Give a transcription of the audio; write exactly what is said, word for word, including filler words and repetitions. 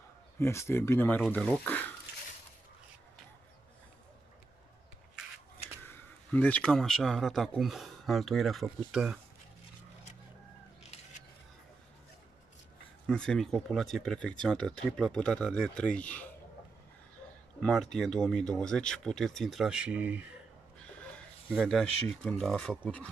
Este bine mai rău deloc. Deci cam așa arată acum altoirea făcută în semicopulație perfecționată triplă pe data de trei martie două mii douăzeci. Puteți intra și vedea și când a făcut.